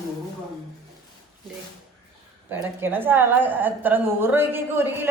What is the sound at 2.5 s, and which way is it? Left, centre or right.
A woman's voice, centre.